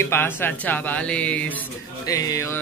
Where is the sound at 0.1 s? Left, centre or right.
Centre.